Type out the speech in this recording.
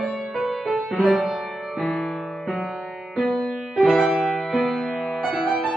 (no speech)